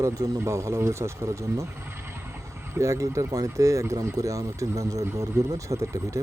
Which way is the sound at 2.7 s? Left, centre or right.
Right.